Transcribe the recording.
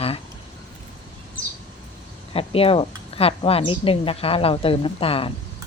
ขาดเปรี้ยวขาดหวานนิดนึงนะคะ เราเติมน้ำตาล